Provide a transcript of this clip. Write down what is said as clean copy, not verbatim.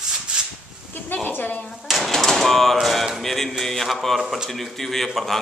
कितने टीचर हैं यहाँ पर? यहाँ पर मेरी यहाँ पर प्रतिनियुक्ति हुई है प्रधान।